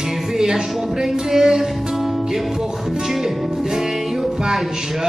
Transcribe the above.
Devias compreender que por ti tenho paixão.